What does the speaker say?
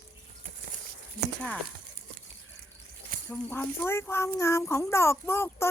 นี่ค่ะ ชมความสวยความงามของดอกโมกต้น